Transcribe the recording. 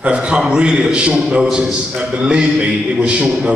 Have come really at short notice, and believe me, it was short notice.